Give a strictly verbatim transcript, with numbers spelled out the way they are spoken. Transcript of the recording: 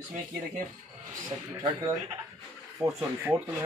इसमें ये देखें third colour, fourth sorry fourth colour.